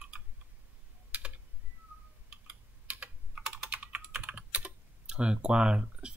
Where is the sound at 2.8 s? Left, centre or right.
Right.